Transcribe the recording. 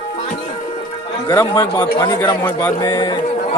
गरम होए के बाद, पानी गरम होए के बाद में।